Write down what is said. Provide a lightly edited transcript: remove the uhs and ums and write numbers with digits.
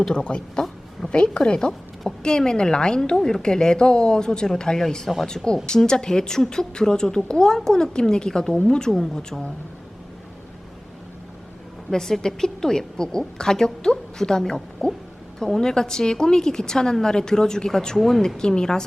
들어가 있다? 이거 fake leather? 어깨에 매는 라인도 이렇게 leather 소재로 달려 있어가지고 진짜 대충 툭 들어줘도 꾸안꾸 느낌 내기가 너무 좋은 거죠. 맸을 때 fit도 예쁘고 가격도 부담이 없고 오늘같이 꾸미기 귀찮은 날에 들어주기가 좋은 느낌이라서.